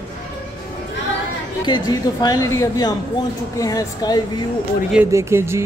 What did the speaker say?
के जी तो फाइनली अभी हम पहुंच चुके हैं स्काई व्यू। और ये देखें जी।